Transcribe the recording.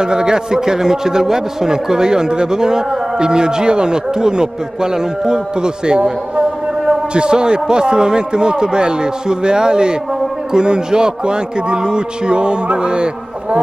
Salve ragazzi, cari amici del web, sono ancora io Andrea Bruno, il mio giro notturno per Kuala Lumpur prosegue. Ci sono dei posti veramente molto belli, surreali, con un gioco anche di luci, ombre.